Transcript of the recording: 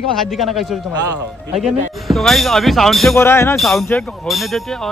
के बाद हाथ दिखाना कैसे तुम्हारे, है कि नहीं? तो गाइस अभी साउंड चेक हो रहा है ना, साउंड चेक होने देते।